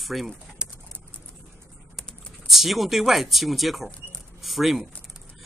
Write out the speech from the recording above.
Frame，提供对外提供接口 frame。